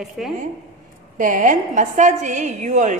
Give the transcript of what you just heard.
Okay. Then massage your